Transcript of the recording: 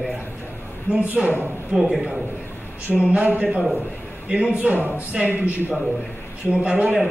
Alta. Non sono poche parole, sono molte parole e non sono semplici parole, sono parole al